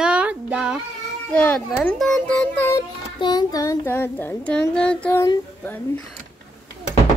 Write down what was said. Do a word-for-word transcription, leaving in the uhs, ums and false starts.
Da da dun dun dun dun dun dun dun dun dun dun dun dun.